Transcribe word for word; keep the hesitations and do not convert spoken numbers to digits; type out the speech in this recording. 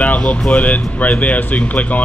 Out, we'll put it right there so you can click on.